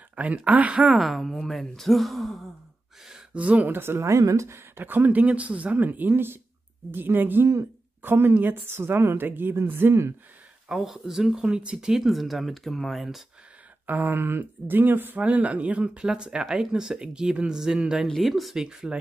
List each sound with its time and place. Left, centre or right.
0.1 s speech: right
0.8 s speech: centre
3.3 s speech: right
3.6 s speech: right
4.0 s speech: right
4.7 s a woman's voice: right
8.6 s speech: right
10.7 s speech: centre
11.4 s speech: centre
13.8 s speech: right
15.1 s speech: right
16.0 s speech: centre
18.2 s speech: centre